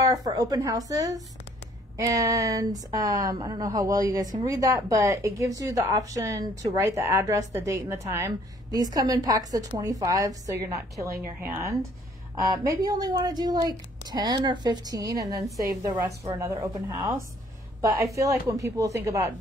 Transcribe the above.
Are for open houses. And I don't know how well you guys can read that, but it gives you the option to write the address, the date, and the time. These come in packs of 25, so you're not killing your hand. Maybe you only want to do like 10 or 15 and then save the rest for another open house. But I feel like when people think about